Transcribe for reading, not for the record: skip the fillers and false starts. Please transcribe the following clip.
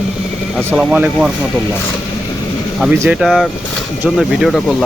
আসসালামু আলাইকুম রহমতুল্লাহ। আমি যেটার জন্য ভিডিওটা করলাম।